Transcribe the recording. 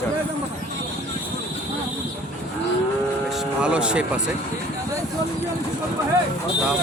বেশ ভালো শেপ আছে। দাম।